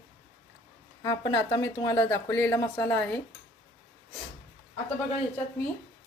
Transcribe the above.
हा पण आता मी तुम्हाला दाखवलेला मसाला आहे. आता बघा, ह्याच्यात मी